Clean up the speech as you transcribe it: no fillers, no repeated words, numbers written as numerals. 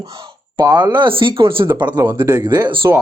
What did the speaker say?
பல சீக்வன்ஸ் இந்த படத்தில் வந்துட்டே இருக்குது. ஸோ